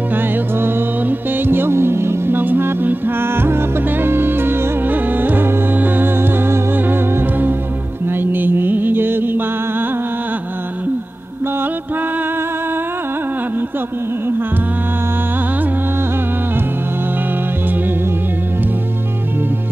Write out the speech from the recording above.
កែវអូនគេយំក្នុងហត្ថាប្តី ថ្ងៃនេះយើងបានដល់ឋានសុខហើយ។